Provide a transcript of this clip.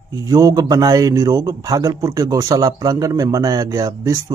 योग बनाए निरोग, भागलपुर के गौशाला प्रांगण में मनाया गया विश्व।